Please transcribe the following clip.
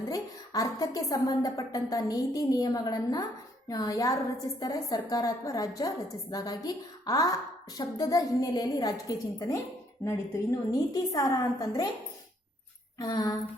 ಅಂದರೆ ಅರ್ಥಕ್ಕೆ ಸಂಬಂಧಪಟ್ಟಂಥ ನೀತಿ ನಿಯಮಗಳನ್ನು ಯಾರು ರಚಿಸ್ತಾರೆ? ಸರ್ಕಾರ ಅಥವಾ ರಾಜ್ಯ ರಚಿಸಿದ. ಹಾಗಾಗಿ ಆ ಶಬ್ದದ ಹಿನ್ನೆಲೆಯಲ್ಲಿ ರಾಜಕೀಯ ಚಿಂತನೆ ನಡೀತು. ಇನ್ನು ನೀತಿ ಸಾರ ಅಂತಂದರೆ